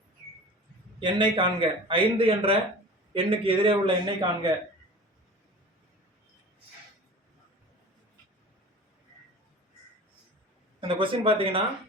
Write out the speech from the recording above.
எண்ணை காண்க. 5 என்ற எண்ணுக்கு எதிரே உள்ள எண்ணை காண்க. இந்த கொஸ்டின் பார்த்தீங்கன்னா